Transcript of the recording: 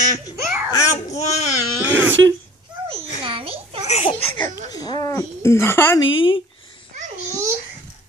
Nani. Nani.